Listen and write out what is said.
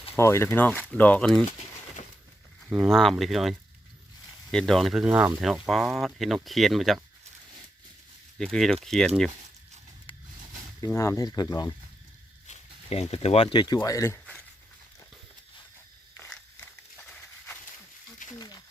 พ้ออีกแล้วพี่น้อง ดอกอันนี้งามเลยพี่น้อง เห็ดดอกนี่เพิ่งงามแท้เนาะ ป๊าด เห็ดนกเขียนมาจาก นี่คือเห็ดนกเขียนอยู่ คืองามแท้เผิ้งดอก แกงเป็นตะวันจ่วยๆ เลย